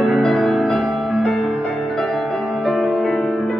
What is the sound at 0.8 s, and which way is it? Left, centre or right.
Music, right.